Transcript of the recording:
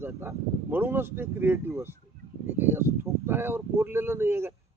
जाता, म्हणूनच ते क्रिएटिव्ह असते. हे काही असं ठोकताळ्यावर कोरलेलं नाही आहे का?